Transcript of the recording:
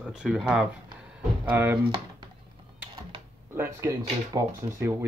to have. Let's get into this box and see what we